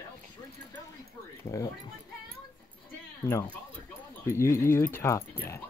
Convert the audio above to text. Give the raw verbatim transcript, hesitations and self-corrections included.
No. You, you, you top that.